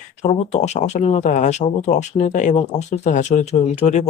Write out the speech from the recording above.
সর্বত্র অশালীনতা এবং অশ্লীলতা ছড়িয়ে।